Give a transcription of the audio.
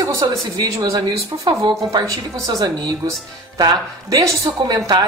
Se você gostou desse vídeo, meus amigos, por favor, compartilhe com seus amigos, tá? Deixe o seu comentário.